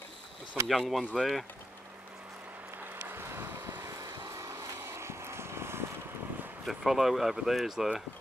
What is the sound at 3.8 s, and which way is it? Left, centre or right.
Vehicle, right.